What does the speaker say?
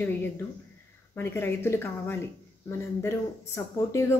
వేయొద్దు. మనకి రైతులు కావాలి, మనందరూ సపోర్టివ్గా.